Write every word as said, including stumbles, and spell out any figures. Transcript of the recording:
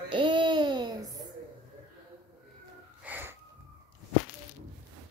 Is.